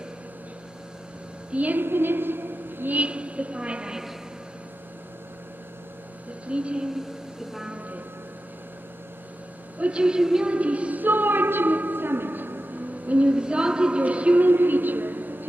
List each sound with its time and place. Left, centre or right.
1.5 s a woman's voice: right
1.8 s a woman's voice: right
2.9 s a woman's voice: right
6.4 s a woman's voice: right
9.8 s a woman's voice: right
10.5 s speech: right
11.1 s a sound: right
13.1 s a woman's voice: right
14.0 s a woman's voice: right
14.4 s music: right